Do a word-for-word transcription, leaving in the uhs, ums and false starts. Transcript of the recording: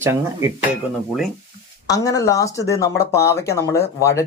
ചങ്ങ് ഇട്ടേക്കുന്നു പുളി. അങ്ങനെ ലാസ്റ്റ് ഇത് നമ്മുടെ പാവയ്ക്ക നമ്മൾ വഴ.